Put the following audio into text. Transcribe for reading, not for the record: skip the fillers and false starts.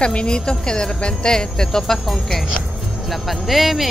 Caminitos que de repente te topas con que la pandemia.